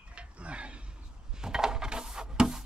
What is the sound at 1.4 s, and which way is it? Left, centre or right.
Wood, centre.